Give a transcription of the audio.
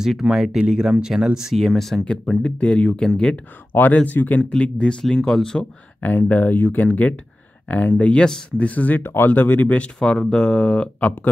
Visit my Telegram channel CMA Sanket Pandit. There you can get, or else you can click this link also and you can get. And yes, this is it. All the very best for the upcoming.